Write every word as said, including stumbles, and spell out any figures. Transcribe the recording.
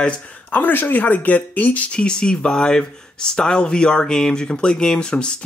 Guys, I'm gonna show you how to get H T C Vive style V R games. You can play games from Steam.